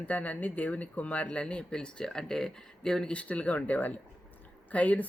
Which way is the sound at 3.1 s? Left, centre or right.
Left.